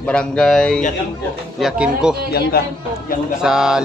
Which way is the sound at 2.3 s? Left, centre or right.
Left.